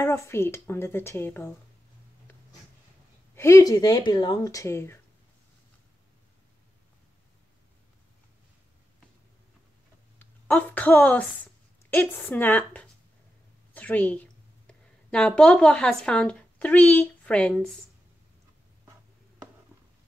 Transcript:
Of feet under the table. Who do they belong to? Of course, it's Snap. 3. Now Bobo has found 3 friends.